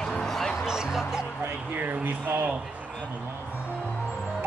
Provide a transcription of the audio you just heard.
I really thought they were Right here, we've all come along.